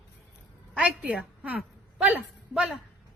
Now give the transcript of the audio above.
ऐकतीय. हा, बोला बोला.